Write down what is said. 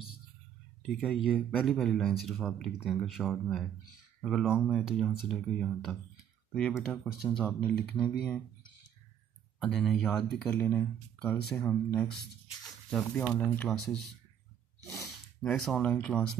ठीक है, ये पहली पहली लाइन सिर्फ आप लिखते हैं अगर शॉर्ट में आए, अगर लॉन्ग में आए तो यहाँ से लेकर यहाँ तक। तो ये बेटा क्वेश्चंस आपने लिखने भी हैं और इन्हें याद भी कर लेना है। कल से हम नेक्स्ट जब भी online classes, next online class.